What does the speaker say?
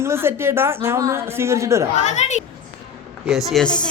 നിങ്ങൾ സെറ്റ് ചെയ്തിട്ടാ, ഞാൻ ഒന്ന് സ്വീകരിച്ചിട്ട് വരാം. Yes.